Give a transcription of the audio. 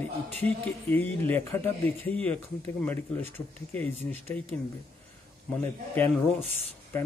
ঠিক এই লেখাটা দেখেই এখান থেকে মেডিকেল স্টোর থেকে এই জিনিসটাই কিনবে, মানে প্যানরোস।